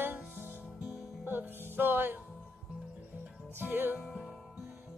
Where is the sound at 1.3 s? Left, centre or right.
Right.